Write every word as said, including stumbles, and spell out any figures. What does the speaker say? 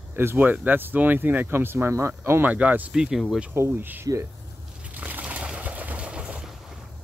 Is what, that's the only thing that comes to my mind. Oh my God, speaking of which, holy shit.